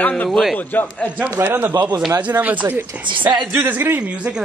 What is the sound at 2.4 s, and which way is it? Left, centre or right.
Speech, right.